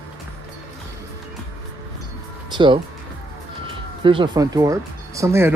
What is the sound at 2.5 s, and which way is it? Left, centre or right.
Speech, centre.